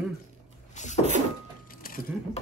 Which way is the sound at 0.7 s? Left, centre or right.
Left.